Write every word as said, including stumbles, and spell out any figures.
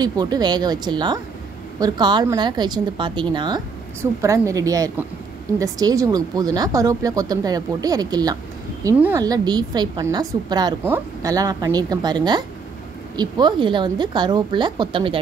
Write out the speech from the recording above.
போட்டு வேக வச்சிடலாம். ஒரு கால் மணி நேரம் கழிச்சு வந்து பார்த்தீங்கன்னா சூப்பராக இந்த ரெடியாக இருக்கும். இந்த ஸ்டேஜ் உங்களுக்கு போதுன்னா கருவேப்பிலை கொத்தமல்லி தழை போட்டு இறக்கிடலாம். இன்னும் நல்லா டீப் ஃப்ரை பண்ணால் சூப்பராக இருக்கும். நல்லா நான் பண்ணியிருக்கேன் பாருங்கள். இப்போது இதில் வந்து கருவேப்பிலை கொத்தமல்லி தழை.